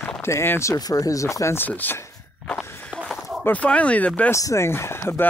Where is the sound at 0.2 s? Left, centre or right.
Left.